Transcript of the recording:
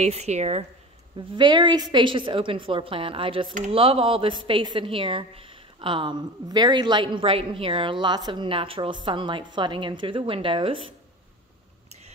Here. Very spacious open floor plan. I just love all this space in here. Very light and bright in here. Lots of natural sunlight flooding in through the windows.